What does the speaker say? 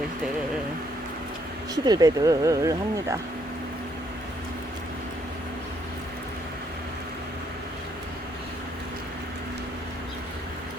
시들배들 합니다.